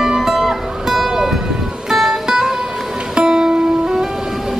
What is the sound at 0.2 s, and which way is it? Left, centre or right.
Music, centre.